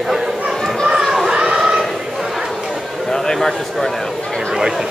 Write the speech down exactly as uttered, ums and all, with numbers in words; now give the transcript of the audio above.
No, they marked the score now. Any relationship?